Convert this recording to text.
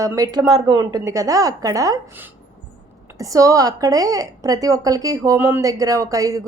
మెట్ల మార్గం ఉంటుంది కదా అక్కడ. సో అక్కడే ప్రతి ఒక్కరికి హోమం దగ్గర ఒక 5